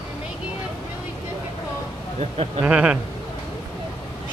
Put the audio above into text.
You're making it really difficult.